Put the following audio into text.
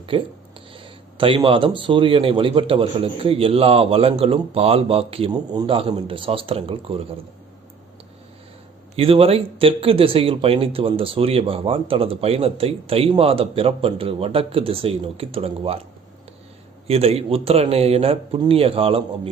தை மாதம் சூரியனை வழிபட்டவர்களுக்கு எல்லா வளங்களும் பால் பாக்கியமும் உண்டாகும் என்று சாஸ்திரங்கள் கூறுகிறது. இதுவரை தெற்கு திசையில் பயணித்து வந்த சூரிய பகவான் தனது பயணத்தை தை மாத பிறப்பன்று வடக்கு திசையை நோக்கி தொடங்குவார். இதை உத்தராயண புண்ணிய காலம்.